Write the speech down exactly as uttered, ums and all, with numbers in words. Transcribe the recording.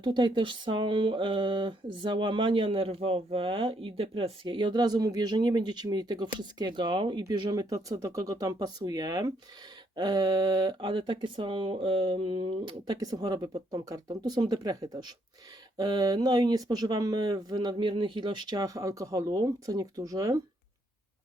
Tutaj też są e, załamania nerwowe i depresje. I od razu mówię, że nie będziecie mieli tego wszystkiego i bierzemy to, co do kogo tam pasuje. E, ale takie są, em, takie są choroby pod tą kartą. Tu są deprechy też. E, no i nie spożywamy w nadmiernych ilościach alkoholu, co niektórzy.